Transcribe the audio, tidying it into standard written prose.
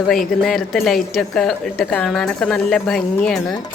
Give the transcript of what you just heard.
വൈകുന്നേരത്തെ ലൈറ്റൊക്കെ ഇട്ട് കാണാനൊക്കെ നല്ല ഭംഗിയാണ്.